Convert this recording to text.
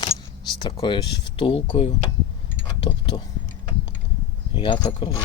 З такою ж втулкою. Тобто, я так розумію.